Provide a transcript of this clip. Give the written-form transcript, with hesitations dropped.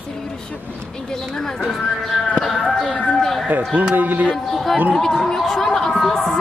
Yürüyüşü engellenemez diyorsunuz. Fakat hukuka uygun değil. Evet, bununla ilgili Yani hukuka aykırı bir durum yok. Şu anda aslında sizin